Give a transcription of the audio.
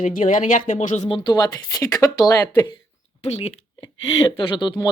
Діло, я ніяк не можу змонтувати ці котлети. Блін. То, що тут.